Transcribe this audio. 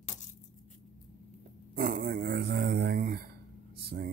I don't think there's anything.